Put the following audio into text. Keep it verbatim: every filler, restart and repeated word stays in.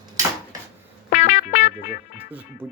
Даже, даже.